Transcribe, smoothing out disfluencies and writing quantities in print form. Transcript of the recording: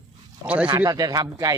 ค้นหา ใช้ชีวิต สัจธรรมไกล